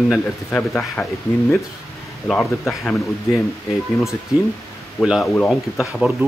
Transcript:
قلنا الارتفاع بتاعها 2 متر، العرض بتاعها من قدام 62، والعمق بتاعها برضو.